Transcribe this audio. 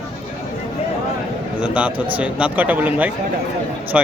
দাঁত হচ্ছে, দাঁত কয়টা বললেন ভাই?